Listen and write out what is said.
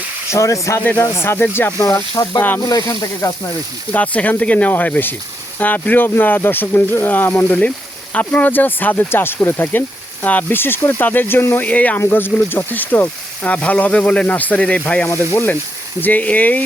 শহরের ছাদের যে আপনারা ছাদ বাগানগুলো এখান থেকে গাছ নেয় বেশি। গাছ এখান থেকে নেওয়া হয় বেশি। প্রিয় দর্শক মণ্ডলী, আপনারা যারা ছাদে চাষ করে থাকেন, বিশেষ করে তাদের জন্য এই আম গাছগুলো যথেষ্ট ভালো হবে বলে নার্সারির এই ভাই আমাদের বললেন যে এই।